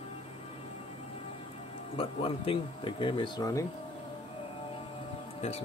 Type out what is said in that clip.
But one thing, the game is running. That's